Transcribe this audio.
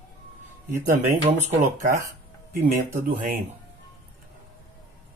E também vamos colocar pimenta do reino.